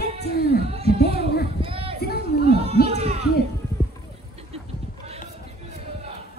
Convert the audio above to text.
キャッチャー片山、背番号29。